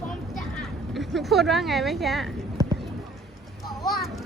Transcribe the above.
ผมจะอ่าน พูดว่าไงเมื่อกี้ บอกว่า